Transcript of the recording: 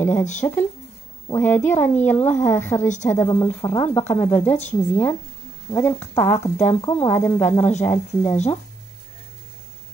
على هذا الشكل. وهذه راني يلاه خرجتها دابا من الفران، باقا ما برداتش مزيان، غادي نقطعها قدامكم وعاد من بعد نرجعها للثلاجه.